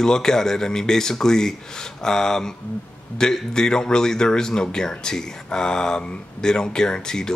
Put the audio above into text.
Look at it, I mean, basically, they don't really, there is no guarantee. They don't guarantee.